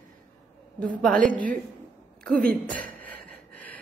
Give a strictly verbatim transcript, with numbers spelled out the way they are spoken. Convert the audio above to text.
De vous parler du Covid.